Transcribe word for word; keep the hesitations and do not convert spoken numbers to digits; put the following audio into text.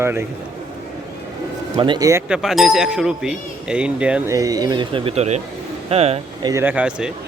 রেখে দেয়। মানে এই একটা পানি হয়েছে একশো রুপি এই ইন্ডিয়ান এই ইমিগ্রেশনের ভিতরে। হ্যাঁ, এই যে লেখা আছে।